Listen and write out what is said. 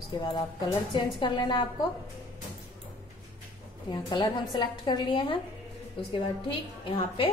उसके बाद आप कलर चेंज कर लेना। आपको यहाँ कलर हम सेलेक्ट कर लिए हैं। उसके बाद ठीक यहाँ पे।